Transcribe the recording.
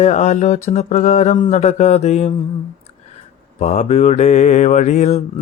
ആലോചന പ്രകാരം നടക്കാതെയും പാപിയുടെ വഴിയിൽ.